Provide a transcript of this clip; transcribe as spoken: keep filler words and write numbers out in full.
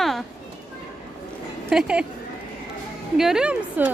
Görüyor musun?